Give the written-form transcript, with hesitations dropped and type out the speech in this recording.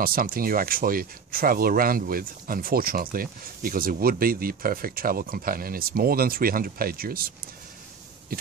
Not something you actually travel around with, unfortunately, because it would be the perfect travel companion. It's more than 300 pages. It